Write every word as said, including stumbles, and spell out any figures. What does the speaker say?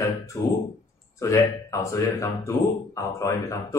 two, so that our sodium become two, our chlorine become two.